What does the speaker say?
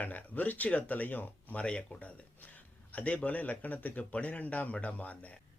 விருச்சிகத்திலையும் மறையக்கூடாது. அதே போல லக்கணத்துக்கு 12ஆம் இடமான